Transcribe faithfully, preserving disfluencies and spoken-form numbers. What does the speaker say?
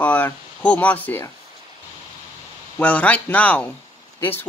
Or who was there? Well, right now, this